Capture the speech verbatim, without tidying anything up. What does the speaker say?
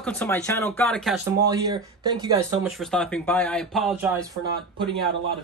Welcome to my channel, Gotta Catch Them All here. Thank you guys so much for stopping by. I apologize for not putting out a lot of